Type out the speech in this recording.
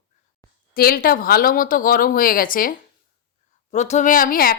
তেলটা ভালো মতো গরম হয়ে গেছে। প্রথমে আমি এক